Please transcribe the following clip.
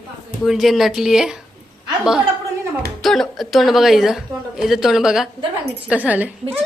गुंजे नटली आहे. तोंड तोंड बघा हिचं, हिचं तोंड बघा कसं आलंय.